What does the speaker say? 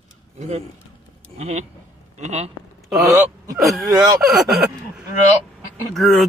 Yep. Yep. Yep. Grilled.